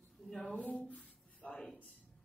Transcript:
No fight.